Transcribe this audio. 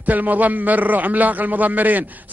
المضمر عملاق المضمرين.